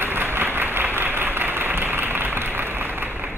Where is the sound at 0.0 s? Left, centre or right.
Right.